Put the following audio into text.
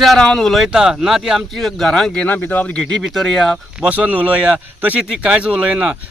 रावन उलयता ना, ती आमची घरांक घेना भितर, बाबा गेटी भितर या बसोन उलया, तशी ती कांयच उलयना.